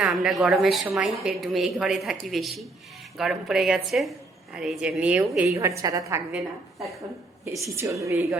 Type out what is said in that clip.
আমরা গরমের সময় বেডরুমে এই ঘরে থাকি বেশি, গরম পড়ে গেছে। আর এই যে মেয়েও এই ঘর ছাড়া থাকবে না, এখন এসি চলবে এই ঘরে।